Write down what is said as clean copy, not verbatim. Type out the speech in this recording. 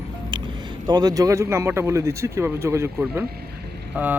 তো আমাদের যোগাযোগ নাম্বারটা বলে দিচ্ছি, কীভাবে যোগাযোগ করবেন।